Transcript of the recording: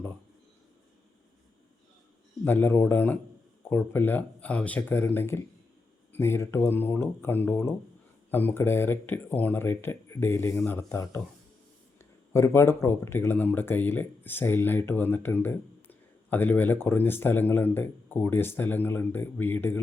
നല്ല റോഡാണ്, കുഴപ്പമില്ല. ആവശ്യക്കാരുണ്ടെങ്കിൽ നേരിട്ട് വന്നോളൂ, കണ്ടോളൂ. നമുക്ക് ഡയറക്റ്റ് ഓണറായിട്ട് ഡീലിങ് നടത്താം കേട്ടോ. ഒരുപാട് പ്രോപ്പർട്ടികൾ നമ്മുടെ കയ്യിൽ സെയിലിനായിട്ട് വന്നിട്ടുണ്ട്. അതിൽ വില കുറഞ്ഞ സ്ഥലങ്ങളുണ്ട്, കൂടിയ സ്ഥലങ്ങളുണ്ട്, വീടുകൾ.